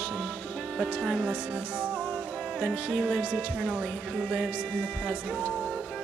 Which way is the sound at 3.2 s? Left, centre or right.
Right.